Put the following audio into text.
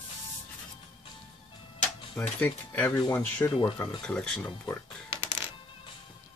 And I think everyone should work on their collection of work.